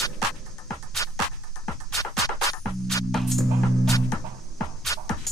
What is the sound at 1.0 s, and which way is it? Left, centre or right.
Music, centre.